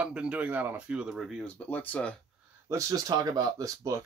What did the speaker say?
I've been doing that on a few of the reviews, but let's just talk about this book.